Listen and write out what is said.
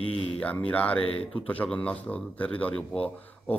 Ammirare tutto ciò che il nostro territorio può